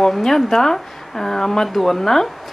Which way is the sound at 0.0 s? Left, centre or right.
Centre.